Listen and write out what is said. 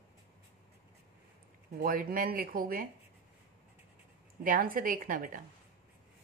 वॉइडमैन लिखोगे, ध्यान से देखना बेटा।